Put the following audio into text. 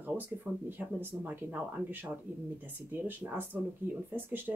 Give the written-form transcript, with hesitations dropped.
Herausgefunden. Ich habe mir das nochmal genau angeschaut, eben mit der siderischen Astrologie und festgestellt,